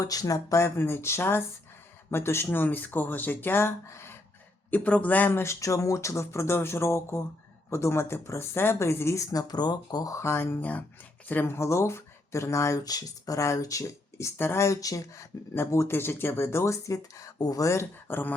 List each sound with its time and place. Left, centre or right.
0.0 s speech: left
4.7 s a man's voice: left
5.4 s speech: left
10.2 s speech: left
14.8 s speech: left
16.0 s speech: left
17.3 s speech: left
18.1 s a man's voice: left